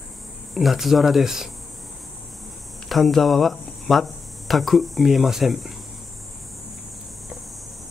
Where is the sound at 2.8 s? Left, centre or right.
Centre.